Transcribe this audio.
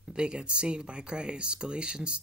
They get saved by Christ. Galatians